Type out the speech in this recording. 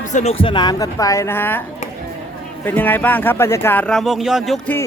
สนุกสนานกันไปนะฮะ เป็นยังไงบ้างครับบรรยากาศรำวงย้อนยุคที่